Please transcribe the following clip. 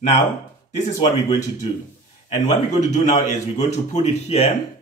Now, this is what we're going to do. And what we're going to do now is we're going to put it here.